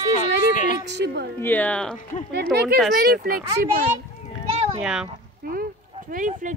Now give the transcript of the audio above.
Is very flexible. Yeah. Their neck is very flexible. Yeah. It's very flexible.